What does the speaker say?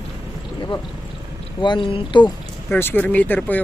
Ano po? 1.2 per square meter po yung.